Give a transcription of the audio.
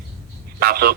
Langsung.